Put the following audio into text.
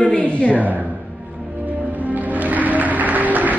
Indonesia.